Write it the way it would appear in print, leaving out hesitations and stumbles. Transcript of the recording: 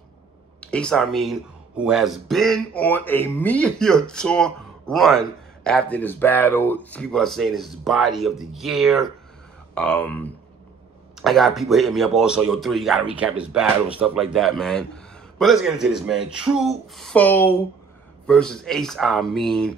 Ace Amin, who has been on a media tour run after this battle. People are saying this is body of the year. I got people hitting me up also, yo, Three, you gotta recap this battle and stuff like that, man. But let's get into this, man. Truffaut versus Ace Amin.